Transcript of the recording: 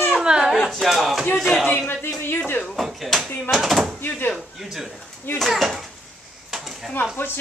Good job. You do, Dima. Dima, you do. Okay. Dima, you do. You do now. You do. Okay. Come on, push.